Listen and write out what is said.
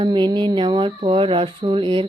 মেনে নেওয়ার পর রাসূল এর।